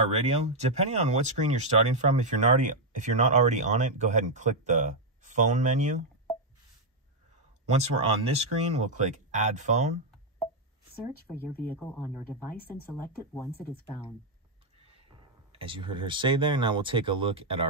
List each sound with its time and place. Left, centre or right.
0.0 s speech: centre
7.7 s speech: centre
11.6 s speech: centre
15.5 s speech: centre